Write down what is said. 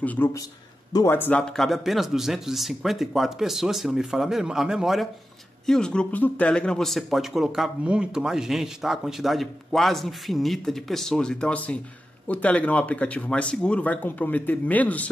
Os grupos do WhatsApp cabe apenas 254 pessoas, se não me falha a memória. E os grupos do Telegram você pode colocar muito mais gente, tá? A quantidade quase infinita de pessoas. Então, assim, o Telegram é um aplicativo mais seguro, vai comprometer menos o seu